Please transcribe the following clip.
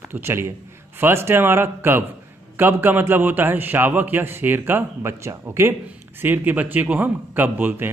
तो चलिए, फर्स्ट है हमारा कब। कब का मतलब होता है शावक या शेर का बच्चा। ओके, शेर के बच्चे को हम कब बोलते हैं।